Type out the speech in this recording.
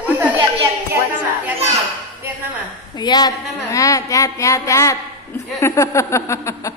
Lihat, lihat, lihat mama, lihat mama, lihat mama. Lihat, lihat, lihat, lihat, lihat.